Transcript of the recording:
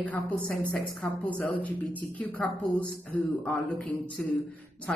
Couples, same-sex couples, LGBTQ couples who are looking to tie